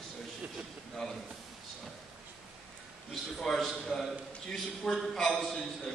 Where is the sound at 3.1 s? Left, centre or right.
Centre.